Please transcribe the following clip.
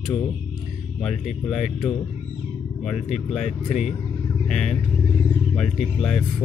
2 multiply 2 multiply 3 and multiply 4.